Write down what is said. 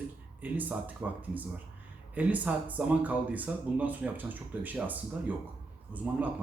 50 saatlik vaktiniz var. 50 saat zaman kaldıysa bundan sonra yapacağınız çok da bir şey aslında yok. O zaman ne yapmak?